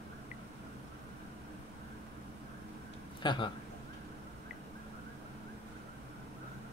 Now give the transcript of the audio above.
Haha.